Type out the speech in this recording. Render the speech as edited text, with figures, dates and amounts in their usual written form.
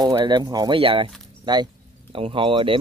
Đồng hồ mấy giờ rồi? Đây, đồng hồ điểm.